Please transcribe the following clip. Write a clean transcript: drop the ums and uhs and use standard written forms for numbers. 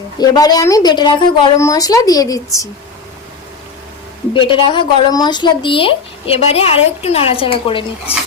এবারে আমি বেটে রাখা গরম মশলা দিয়ে দিচ্ছি। বেটে রাখা গরম মশলা দিয়ে এবারে আরও একটু নাড়াচাড়া করে নিচ্ছি।